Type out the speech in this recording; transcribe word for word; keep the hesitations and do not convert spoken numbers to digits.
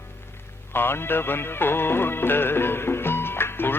ஆண்டவன் போட்ட.